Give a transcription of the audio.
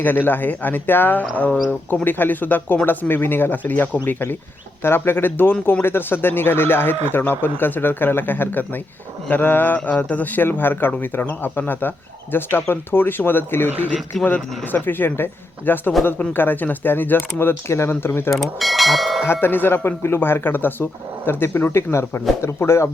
निघालेला आहे आणि त्या कोंबडीखाली सुद्धा कोंबडाच मे बी निघाला असेल या कोंबडीखाली. तर आपल्याकडे दोन कोंबडे तर सध्या निघालेले आहेत मित्रांनो, आपण कन्सिडर करायला काही हरकत नाही. तर त्याचा शेल बाहेर काढू मित्रांनो आपण. आता जस्ट आपण थोडीशी मदत केली होती, इतकी मदत सफिशियंट आहे, जास्त मदत पण करायची नसते. आणि जास्त मदत केल्यानंतर मित्रांनो हाताने जर आपण पिलू बाहेर काढत असू तर ते पिलू टिकणार पण नाही. तर पुढे.